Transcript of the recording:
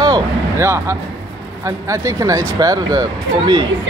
Oh, yeah. I think it's better for me.